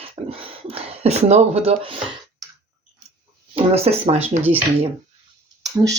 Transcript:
Знову до. Воно все смачно дійсно є. Ну.